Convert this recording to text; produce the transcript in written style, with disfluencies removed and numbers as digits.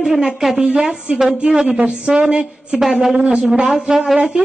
Un accapigliarsi continuo di persone, si parla l'uno sull'altro, alla fine.